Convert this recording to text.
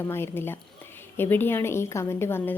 ആയിരുന്നില്ല. എവിടെയാണ് ഈ കമന്റ് വന്നത്.